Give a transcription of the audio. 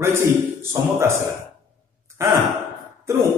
ହେଇଛି, ସମତା ଆସିଲା। ହଁ, ତେଣୁ।